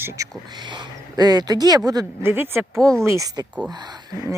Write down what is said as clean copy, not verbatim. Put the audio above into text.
Тоді я буду дивитися по листику.